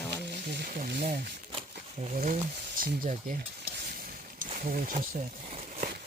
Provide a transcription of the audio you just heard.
그렇기 때문에 요거를 진작에 독을 줬어야 돼.